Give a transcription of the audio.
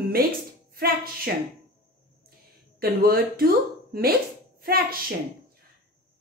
Mixed fraction. Convert to mixed fraction.